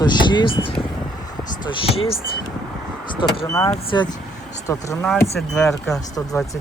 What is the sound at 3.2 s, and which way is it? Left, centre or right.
Speech, centre.